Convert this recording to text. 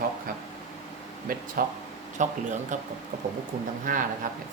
ชอล์กครับ เม็ดชอล์กชอล์กเหลืองครับกับผงพุทธคุณทั้ง 5 นะครับ